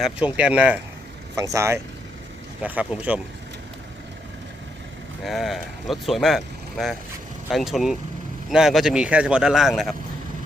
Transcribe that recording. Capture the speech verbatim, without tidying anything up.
ครับช่วงแก้มหน้าฝั่งซ้าย นะครับคุณผู้ชม อ่ารถสวยมากนะกันชน หน้าก็จะมีแค่เฉพาะด้านล่างนะครับ